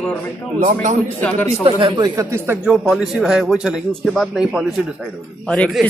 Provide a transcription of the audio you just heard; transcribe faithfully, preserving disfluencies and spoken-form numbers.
Lockdown इकतीस तक है तो इकतीस तक जो पॉलिसी है वो चलेगी, उसके बाद नई पॉलिसी डिसाइड होगी। और इकतीस।